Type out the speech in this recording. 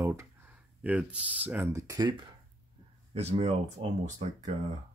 And the cape is made of almost like